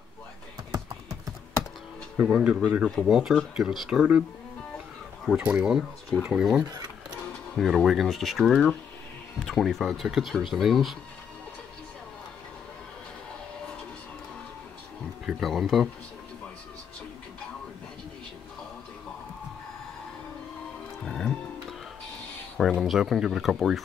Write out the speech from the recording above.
Here, one, get a video here for Walter. Get it started. 421, 421. We got a Wiggins Destroyer. 25 tickets. Here's the names. PayPal info. All right. Random's open. Give it a couple refreshes.